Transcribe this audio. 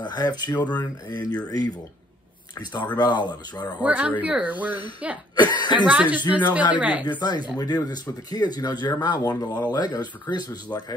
Have children and you're evil. He's talking about all of us, right? Our We're hearts are evil. unpure. We're, yeah. He says, you know how to give good things. When we did this with the kids, you know, Jeremiah wanted a lot of Legos for Christmas. He's like, hey,